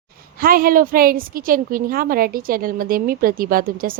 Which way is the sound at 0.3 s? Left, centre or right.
Right.